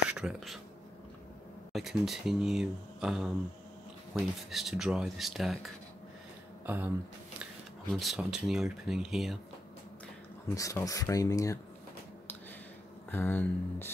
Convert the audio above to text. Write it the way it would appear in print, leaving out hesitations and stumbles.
Strips. I continue waiting for this to dry, this deck. I'm going to start doing the opening here. I'm going to start framing it, and